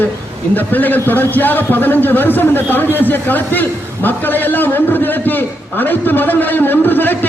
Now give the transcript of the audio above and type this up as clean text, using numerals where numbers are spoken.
இந்த பிள்ளைகள் தொடர்ச்சியாக 15 வருஷம் இந்த தமிழ் தேசிய களத்தில் மக்களை எல்லாம் ஒன்று திரட்டி, அனைத்து மதங்களையும் ஒன்று திரட்டி.